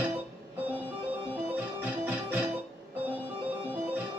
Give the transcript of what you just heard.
(no speech)